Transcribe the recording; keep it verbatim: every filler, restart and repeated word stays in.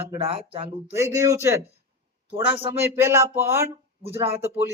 લંગડા ચાલુ થઈ ગયું છે. થોડા સમય પહેલા પણ ગુજરાત પોલીસ.